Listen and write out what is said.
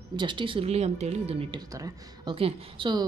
Justice ಇರಲಿ ಅಂತೇಳಿ ಇದನ್ನಿಟ್ಟಿರ್ತಾರೆ. Okay, so.